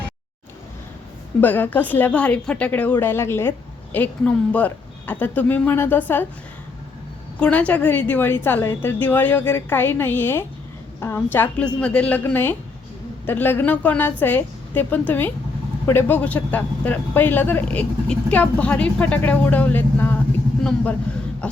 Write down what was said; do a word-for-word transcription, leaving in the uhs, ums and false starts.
बघा कसल्या भारी फटाकड्या उडायला लागलेत, एक नंबर. आता तुम्ही म्हणत असाल कुणाच्या घरी दिवाळी चालू आहे, तर दिवाळी वगैरे काही नाही आहे. आमच्या अकलूजमध्ये लग्न आहे. तर लग्न कोणाचं आहे ते पण तुम्ही पुढे बघू शकता. तर पहिलं तर एक इतक्या भारी फटाकड्या उडवलेत ना, एक नंबर.